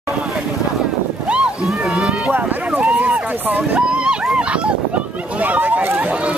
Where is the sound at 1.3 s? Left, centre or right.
Centre.